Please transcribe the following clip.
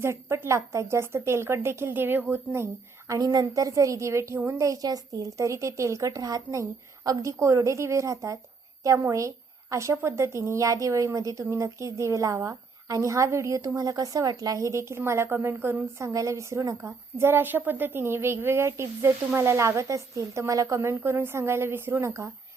झटपट लागतात, जास्त तेलकट देखील दिवे होत नाही आणि नंतर जरी दिवे ठेवून द्यायचे असतील तरी ते तेलकट राहत नाही, अगदी कोरडे दिवे राहतात. त्यामुळे अशा पद्धतीने या दिवाळीमध्ये तुम्ही नक्कीच दिवे लावा. आणि हा व्हिडिओ तुम्हाला कसा वाटला हे देखील मला कमेंट करून सांगायला विसरू नका. जर अशा पद्धतीने वेगवेगळ्या टिप्स जर तुम्हाला लागत असतील तर मला कमेंट करून सांगायला विसरू नका.